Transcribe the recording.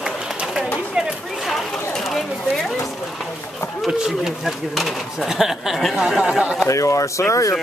So you get a free copy of Game of Bears. Which you have to give to me. There you are, sir.